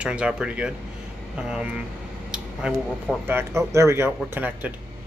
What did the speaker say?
Turns out pretty good. I will report back. Oh, there we go. We're connected.